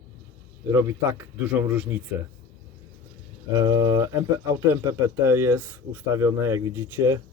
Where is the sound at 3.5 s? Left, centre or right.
Centre.